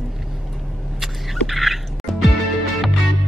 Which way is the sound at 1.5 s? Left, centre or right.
Centre.